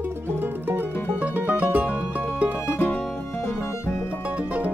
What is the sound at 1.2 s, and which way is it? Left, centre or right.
Music, right.